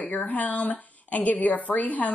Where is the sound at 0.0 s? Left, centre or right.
Left.